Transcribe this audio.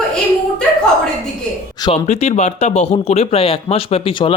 এই মুহূর্তের খবরের দিকে। সম্প্রীতির বার্তা বহন করে প্রায় এক মাস ব্যাপী চলা।